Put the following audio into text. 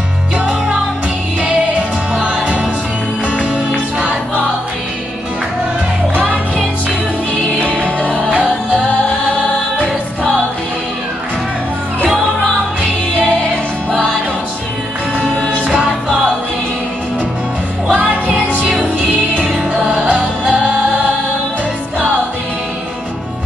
You're on the edge, why don't you try falling? Why can't you hear the lovers calling? You're on the edge, why don't you try falling? Why can't you hear the lovers calling?